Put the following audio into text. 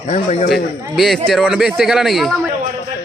বেস্তের মানে বেস্তে খেলা নাকি?